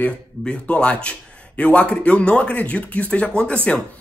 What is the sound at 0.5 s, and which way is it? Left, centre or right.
A man's voice, left.